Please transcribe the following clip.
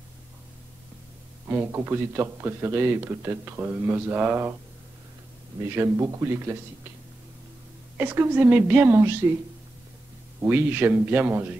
Mon compositeur préféré est peut-être Mozart, mais j'aime beaucoup les classiques. Est-ce que vous aimez bien manger? Oui, j'aime bien manger.